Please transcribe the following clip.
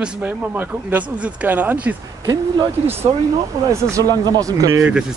Müssen wir immer mal gucken, dass uns jetzt keiner anschließt. Kennen die Leute die Story noch oder ist das so langsam aus dem Köpfen? Nee, das ist